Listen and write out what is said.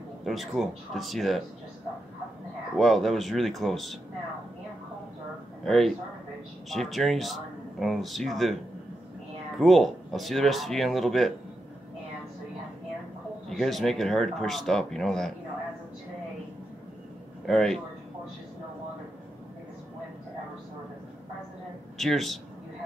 That was cool to see that. Wow, that was really close. Alright, safe journeys. I'll see the... Cool. I'll see the rest of you in a little bit. You guys make it hard to push stop, you know that. Alright. Cheers.